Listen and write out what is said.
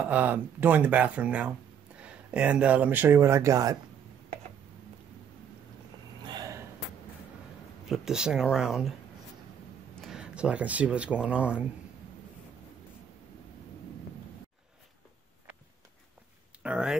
Doing the bathroom now, and let me show you what I got. Flip this thing around so I can see what's going on. All right.